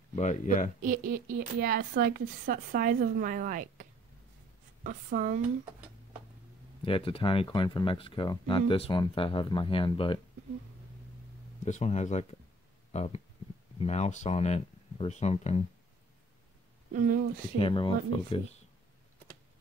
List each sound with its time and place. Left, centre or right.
0.1 s speech: left
0.8 s speech: right
4.8 s speech: right
6.8 s speech: left
11.6 s speech: left
16.9 s speech: right
17.6 s speech: left